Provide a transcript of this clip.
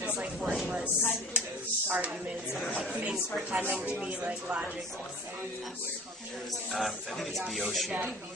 Just like worthless arguments and like things pretending to be like logical. I think it's Boeotia.